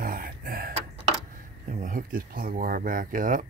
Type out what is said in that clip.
All right. I'm gonna hook this plug wire back up.